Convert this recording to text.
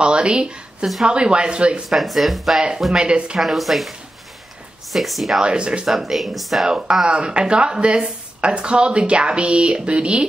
Quality. So it's probably why it's really expensive, but with my discount it was like $60 or something. So I got this, it's called the Gabbi Bootie.